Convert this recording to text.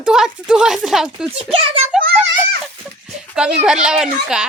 तू हाच लाव तूच. कमी भरला म्हणून का?